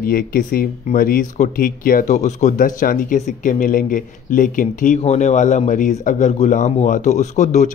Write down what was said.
किसी मरीज़ को ठीक किया तो उसको 10 चांदी के सिक्के मिलेंगे, लेकिन ठीक होने वाला मरीज़ अगर ग़ुलाम हुआ तो उसको 2।